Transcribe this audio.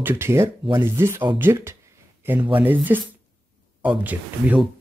Object here, one is this object and one is this object. We have